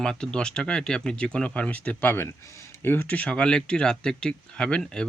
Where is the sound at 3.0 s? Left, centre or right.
Left.